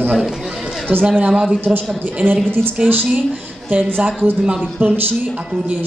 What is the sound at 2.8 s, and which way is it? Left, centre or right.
A man's voice, right.